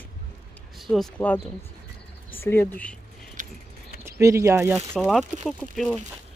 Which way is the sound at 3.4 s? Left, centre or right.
Right.